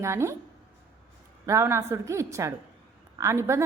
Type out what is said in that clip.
రావణాసురుడికి ఇచ్చాడు. ఆ నిబంధన.